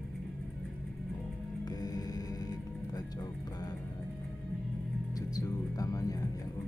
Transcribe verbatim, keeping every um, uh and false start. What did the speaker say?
Oke, kita coba jutsu utamanya yang.